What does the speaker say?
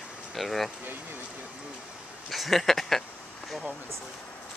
I don't know. Yeah, you need to get moved. Go home and sleep.